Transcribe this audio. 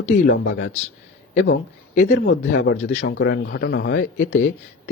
দুটি লম্বা গাছ। এবং এদের মধ্যে আবার যদি সংকরায়ন ঘটানো হয়, এতে।